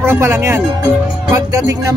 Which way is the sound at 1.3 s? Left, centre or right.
Right.